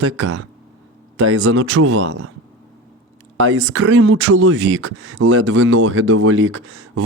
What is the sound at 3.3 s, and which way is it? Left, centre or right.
Speech, right.